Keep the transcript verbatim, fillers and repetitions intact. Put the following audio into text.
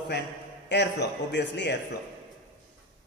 Fan? Airflow, obviously airflow.